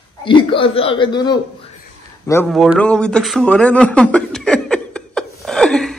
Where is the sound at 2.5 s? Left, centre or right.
Centre.